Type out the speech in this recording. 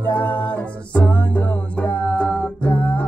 Down as the sun goes down, down.